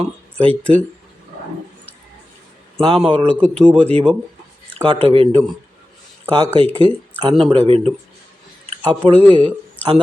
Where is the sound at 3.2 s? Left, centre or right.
Centre.